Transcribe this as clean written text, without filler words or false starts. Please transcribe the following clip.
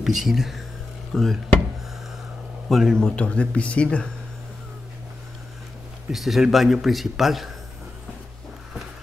Piscina, con el motor de piscina. Este es el baño principal.